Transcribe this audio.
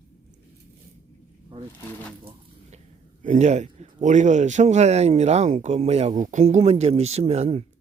가래수 이런 거. 이제 우리 그 성 사장님이랑 그 뭐야 그 궁금한 점 있으면.